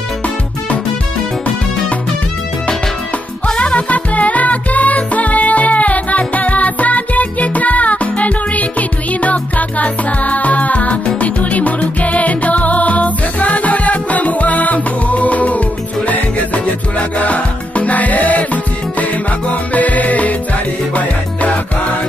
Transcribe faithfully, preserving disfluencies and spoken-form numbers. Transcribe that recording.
Olaba Kafeero agenze nga ddala asambye ejjita, Enuriki tuyina okukakasa tituli mu lugendo. Sekandolya gwe muwanvu tulengeze gye tulaga, naye tutidde magombe taliibwa yadde akantu.